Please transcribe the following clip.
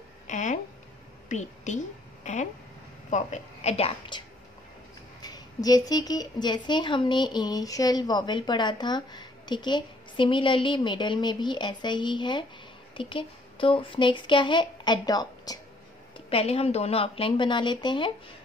and PT and vowel, adapt. जैसे हमने initial vowel पढ़ा था, ठीक है, सिमिलरली मिडल में भी ऐसा ही है, ठीक है। तो नेक्स्ट क्या है, अडॉप्ट। पहले हम दोनों आउटलाइन बना लेते हैं।